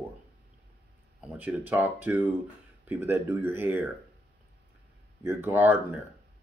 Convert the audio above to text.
I want you to talk to people that do your hair, your gardener.